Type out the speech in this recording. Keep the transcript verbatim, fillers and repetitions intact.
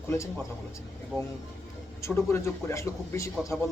খুলেছেন, কথা বলেছেন এবং ছোট করে যোগ করে আসলে খুব বেশি কথা বলা।